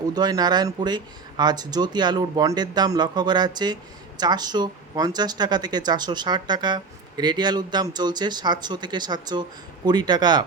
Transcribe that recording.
উদয়নারায়ণপুরে আজ জ্যোতি আলুর বন্ডের দাম লক্ষ্য করা যাচ্ছে 450 টাকা থেকে 460 টাকা। রেডি আলুর দাম চলছে 700 থেকে 720 টাকা।